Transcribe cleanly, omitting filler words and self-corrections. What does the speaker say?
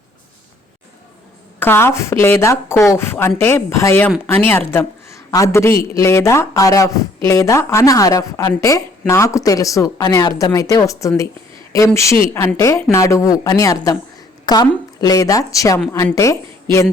Cough లేదా కోఫ్ అంటే భయం అని అర్థం. అద్రి లేదా అరఫ్ లేదా అన అరఫ్ అంటే నాకు తెలుసు అనే అర్థమైతే వస్తుంది. ఎంషి అంటే నడువు అని అర్థం. కమ్ లేదా చమ్ అంటే ఎంత.